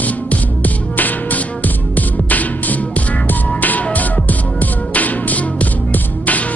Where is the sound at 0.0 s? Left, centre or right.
Left.